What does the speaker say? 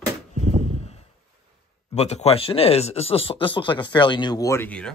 But the question is, this looks like a fairly new water heater.